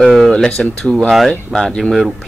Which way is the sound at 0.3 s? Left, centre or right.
Centre.